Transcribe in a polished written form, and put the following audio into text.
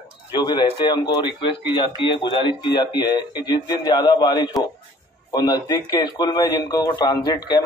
जो भी रहते हैं उनको रिक्वेस्ट की जाती है, गुजारिश की जाती है कि जिस दिन ज़्यादा बारिश हो वो नज़दीक के स्कूल में जिनको ट्रांजिट कैंप।